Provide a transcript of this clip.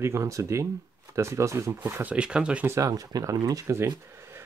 Die gehören zu denen. Das sieht aus wie so ein Professor. Ich kann es euch nicht sagen, ich habe den Anime nicht gesehen.